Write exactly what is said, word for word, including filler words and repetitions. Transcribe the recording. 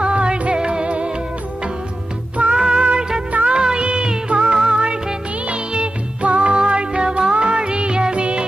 வாழ்க. வாழ்க தாயே, வாழ்க நீயே, வாழ்க வாழியவே.